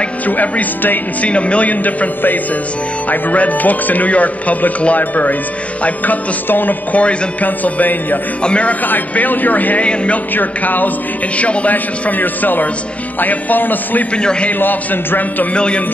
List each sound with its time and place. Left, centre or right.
0.3 s speech: left
8.4 s a man's voice: left
8.8 s speech: left
9.8 s speech: left
10.3 s speech: left
11.3 s speech: left
11.7 s speech: left
14.1 s a man's voice: left
14.6 s speech: left
15.5 s a man's voice: left